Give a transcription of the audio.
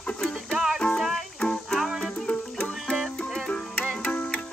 To the dark side. I wanna be your left hand man.